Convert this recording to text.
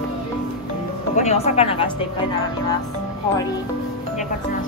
ここにお魚がしていっぱい並びます。氷で、こっちの。